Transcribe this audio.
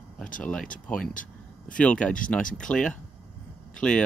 at a later point. The fuel gauge is nice and clear. Clear